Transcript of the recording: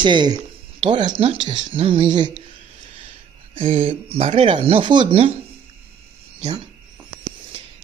Dice, todas las noches, ¿no? Me dice, Barrera, no food, ¿no? ¿Ya?